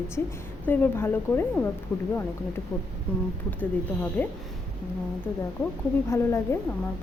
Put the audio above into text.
তো এবার ভালো করে এবার ফুটবে, অনেকক্ষণ একটু ফুটতে দিতে হবে। তো দেখো খুবই ভালো লাগে আমার।